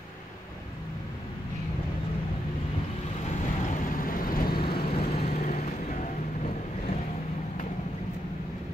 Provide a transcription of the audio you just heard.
(no speech)